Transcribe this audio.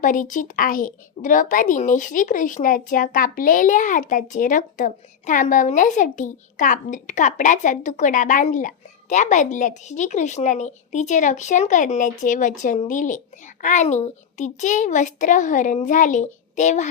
परिचित आहे. द्रौपदीने श्रीकृष्णाच्या कापलेल्या हाताचे रक्त थांबवण्यासाठी कापडाचा तुकडा बांधला. त्या बदल्यात श्रीकृष्णाने तिचे रक्षण करण्याचे वचन दिले आणि तिचे वस्त्रहरण झाले तेव्हा.